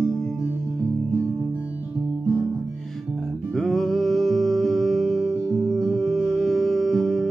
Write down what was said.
I love.